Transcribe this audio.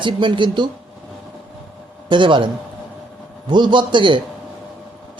Achievement কিন্তু পেতে পারেন। ভুল পথ থেকে।